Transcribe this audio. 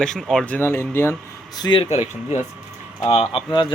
Original Indian সুইয়ের collection. আপনারা।